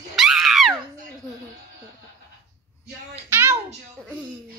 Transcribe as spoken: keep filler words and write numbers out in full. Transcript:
Yara, you and Jovi.